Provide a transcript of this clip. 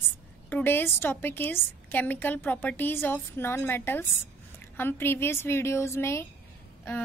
Today's topic is chemical properties of non metals. हम previous videos में